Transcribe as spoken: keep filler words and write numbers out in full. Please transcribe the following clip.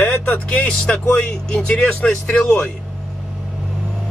Этот кейс с такой интересной стрелой.